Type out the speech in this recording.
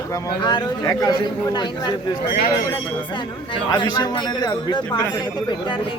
ఆ రోజు ఊరేగింపు 9 వరకు నేను కూడా చూశాను. 9 ఆ విషయం అనేది తర్వాత ఇక్కడ గుళ్ళో పాటలు అయితే పెట్టారు.